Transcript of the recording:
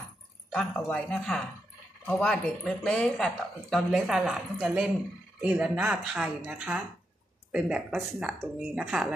ตั้งเอาไว้นะคะ เพราะว่าเด็กเล็กๆตอนเล็กหลานก็จะเล่นตีระนาดไทยนะคะ เป็นแบบลักษณะตรงนี้นะคะ